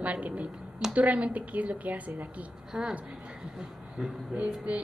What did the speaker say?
Marketing. ¿Y tú realmente qué es lo que haces aquí? Ah.